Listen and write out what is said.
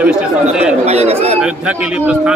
Station से अयोध्या के लिए प्रस्थान।